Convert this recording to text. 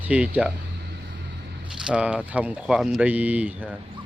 ที่จะ ทำความดีนะ